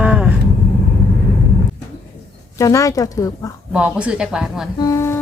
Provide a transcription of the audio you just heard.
เจ้านายเจ้าถือป่ะ บอกบ่ซื้อจักบาทงอน อื